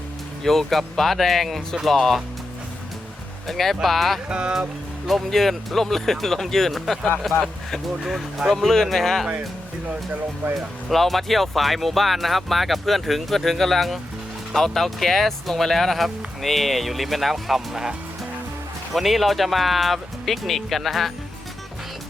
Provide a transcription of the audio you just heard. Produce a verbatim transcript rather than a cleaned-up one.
อยู่กับป๋าแดงสุดหล่อ เป็นไงป๋า ครับ ลมยื่นลมลื่นลมยื่น ไปไปนู่นนู่น ร่มรื่นไหมฮะ ที่เราจะลงไปอ่ะ เรามาเที่ยวฝายหมู่บ้านนะครับ มากับเพื่อนถึงเพื่อนถึงกำลังเอาเตาแก๊สลงไปแล้วนะครับ นี่อยู่ริมแม่น้ำคำนะฮะวันนี้เราจะมาปิกนิกกันนะฮะ